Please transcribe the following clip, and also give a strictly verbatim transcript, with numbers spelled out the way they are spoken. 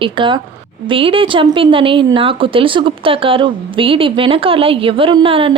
ఇక వీడే చంపిందని నాకు తెలుసు గుప్తా గారు, వీడి వెనకాల ఎవరున్నారన్న.